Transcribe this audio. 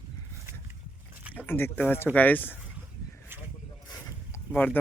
দেখতে পাচ্ছ গাইস।